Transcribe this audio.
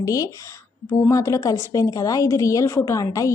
భూమాతలో కలిసిపోయింది కదా, ఇది రియల్ ఫోటో అంట.